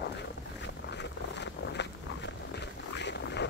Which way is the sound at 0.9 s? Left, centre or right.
Left.